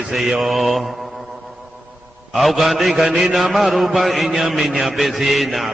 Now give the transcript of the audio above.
Paccayo. Okkantikkhaṇe nāmarūpaṃ aññamaññapaccayena